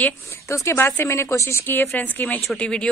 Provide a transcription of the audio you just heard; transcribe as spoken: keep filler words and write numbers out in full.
तो उसके बाद से मैंने कोशिश की है फ्रेंड्स कि मैं छोटी वीडियो।